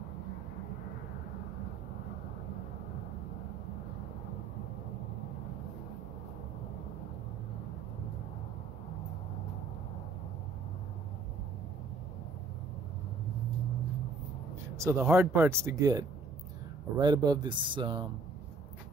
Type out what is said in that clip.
So the hard parts to get are right above this.